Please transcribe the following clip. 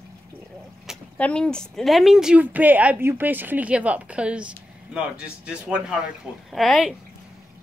That means you basically give up, cause. No, just one hot or cold. All right.